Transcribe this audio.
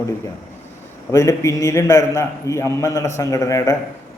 കൊണ്ടിരിക്കുകയാണ്. അപ്പോൾ ഇതിന്റെ പിന്നിലുണ്ടായിരുന്ന ഈ അമ്മ എന്നുള്ള സംഘടനയുടെ